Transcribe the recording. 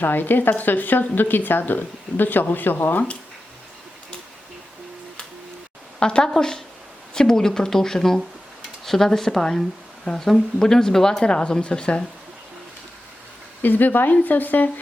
Так все до кінця, до цього всього. А також цибулю протушену сюди висипаємо разом. Будемо збивати разом це все. І збиваємо це все.